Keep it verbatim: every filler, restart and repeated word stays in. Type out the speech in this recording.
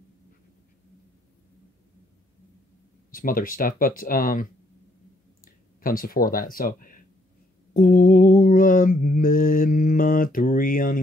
Some other stuff, but um, comes before that. So.